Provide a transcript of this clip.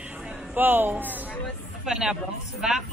Balls. Of, nou, balls.